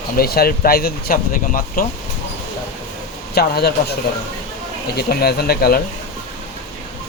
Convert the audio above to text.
আমরা এই শাড়ির প্রাইসও দিচ্ছি আপনাদেরকে মাত্র 4500 টাকা। এই যেটা ম্যাজেন্ডা কালার।